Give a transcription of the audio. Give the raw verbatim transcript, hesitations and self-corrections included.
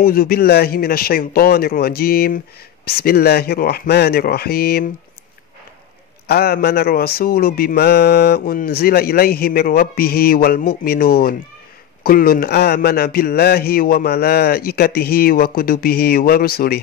A'udzu billahi minasyaitonir rajim. Bismillahirrahmanirrahim. Amana ar-rasulu bima unzila ilaihi mir rabbih wal mu'minun. Kullun amana billahi wa malaikatihi wa kutubihi wa rusulihi.